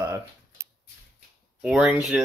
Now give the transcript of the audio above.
Orange.